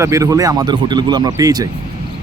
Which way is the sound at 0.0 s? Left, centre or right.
Centre.